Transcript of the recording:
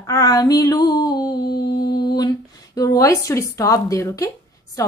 Amilun. Your voice should stop there, okay? Stop.